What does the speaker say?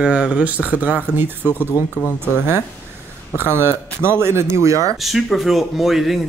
Rustig gedragen, niet te veel gedronken, want hè? We gaan knallen in het nieuwe jaar. Super veel mooie dingen.